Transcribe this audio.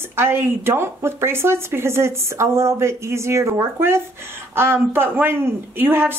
I don't with bracelets because it's a little bit easier to work with. But when you have